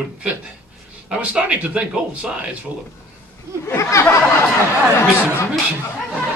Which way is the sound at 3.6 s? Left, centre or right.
Left.